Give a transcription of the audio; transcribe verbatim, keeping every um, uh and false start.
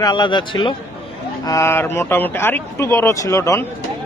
আলাদা ছিল, আর মোটামুটি আরেকটু বড় ছিল ডন।